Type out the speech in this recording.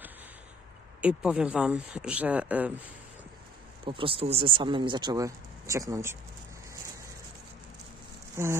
I powiem Wam, że po prostu łzy same mi zaczęły cieknąć.